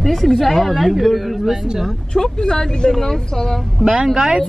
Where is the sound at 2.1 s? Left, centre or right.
Centre.